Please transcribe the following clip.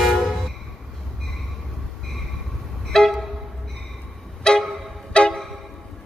(no speech)